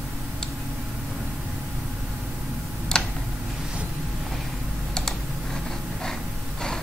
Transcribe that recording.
(no speech)